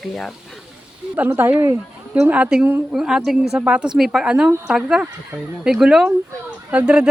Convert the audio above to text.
Kaya, ano tayo eh. Yung ating sapatos may pag ano, tag ka. May gulong. Tag.